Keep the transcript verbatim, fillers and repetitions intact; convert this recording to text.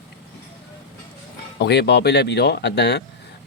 Okay ပေါ်ပိတ်လိုက်ပြီးတော့အသံ။